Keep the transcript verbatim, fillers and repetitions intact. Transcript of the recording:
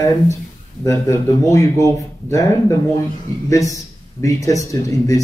And the, the, the more you go down, the more less be tested in this.